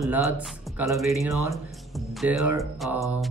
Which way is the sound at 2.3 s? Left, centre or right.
Right.